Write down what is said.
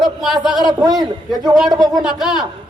महासागरात होईल याची वाट बघू नका.